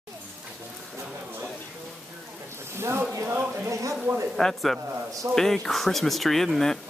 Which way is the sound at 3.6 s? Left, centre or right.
Right.